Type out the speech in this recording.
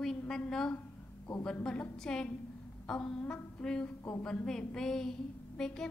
Banner, cố vấn blockchain, ông Mark Rew, cố vấn về.